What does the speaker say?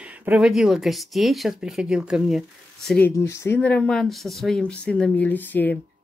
Проводила гостей. Сейчас приходил ко мне средний сын Роман со своим сыном Елисеем.